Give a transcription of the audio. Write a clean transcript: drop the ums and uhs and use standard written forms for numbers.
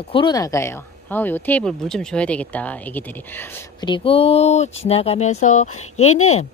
고로 나가요. 아우, 요 테이블 물 좀 줘야 되겠다, 애기들이. 그리고 지나가면서 얘는.